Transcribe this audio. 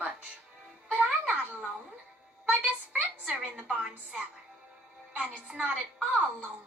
Much. But I'm not alone. My best friends are in the barn cellar. And it's not at all lonely.